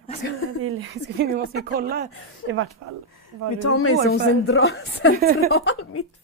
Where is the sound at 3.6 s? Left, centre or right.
Left.